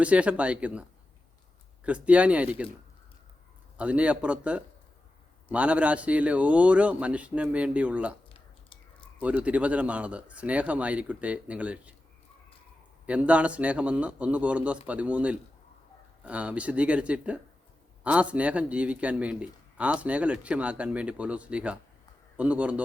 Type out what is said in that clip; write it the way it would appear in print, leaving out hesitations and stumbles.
സുവിശേഷം വായിക്കുന്ന ക്രിസ്ത്യാനിയായിരിക്കുന്ന, അതിന്റെ അപ്പുറത്ത് മാനവരാശിയിലെ ഓരോ മനുഷ്യനും വേണ്ടിയുള്ള ഒരു തിരുവചനമാണത്. സ്നേഹമായിരിക്കട്ടെ നിങ്ങളുടെ ലക്ഷ്യം. എന്താണ് സ്നേഹമെന്ന് 1 കോറിന്തോസ് 13 വിശദീകരിച്ചിട്ട് ആ സ്നേഹം ജീവിക്കാൻ വേണ്ടി, ആ സ്നേഹം ലക്ഷ്യമാക്കാൻ വേണ്ടി പൗലോസ് ശ്ലീഹ 1 കോറിന്തോസ്.